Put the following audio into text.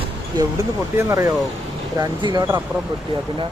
എവിടുന്ന് പൊട്ടിയെന്നറിയാവോ? ഒരു 5 കിലോമീറ്റർ അപ്പുറം പൊട്ടിയാ. പിന്നെ.